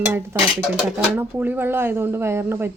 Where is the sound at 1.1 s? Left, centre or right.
Right.